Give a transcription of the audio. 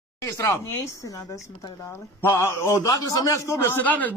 Nije sram. Nije istina da smo tak dali. Pa odakle sam ja skupio 17.